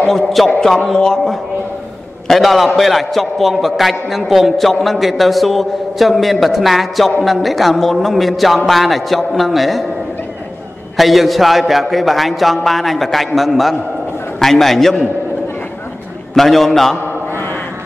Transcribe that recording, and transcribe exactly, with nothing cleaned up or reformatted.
មកចុកចង់ងាប់ហើយ។ ដល់ពេលអាចុកពងបកាច់ហ្នឹង ពងចុកហ្នឹង គេទៅសួរ ចុះមានប្រាថ្នាចុកហ្នឹងទេ? កាលមុនហ្នឹងមានចង់បានអាចុកហ្នឹងហ៎? ហើយយើងឆ្លើយប្រាប់គេ បើអញចង់បាន អញបកាច់មឹងមឹង អញមកញឹមណាញោមណោះ។